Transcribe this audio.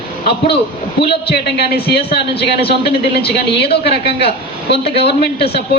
అప్పుడు పూలప్ చేయడం కానీ, సిఎస్ఆర్ నుంచి కానీ, సొంత నిధుల నుంచి కానీ ఏదో ఒక రకంగా కొంత గవర్నమెంట్ సపోర్ట్.